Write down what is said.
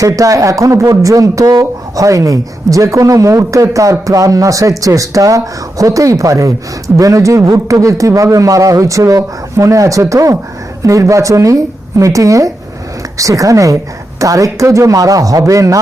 সেটা এখনো পর্যন্ত হয়নি। যে কোনো মুহূর্তে তার প্রাণনাশের চেষ্টা হতেই পারে। বেনজির ভুট্টোকে কিভাবে মারা হয়েছিল মনে আছে তো? নির্বাচনী মিটিংয়ে। সেখানে তারেককেও যে মারা হবে না।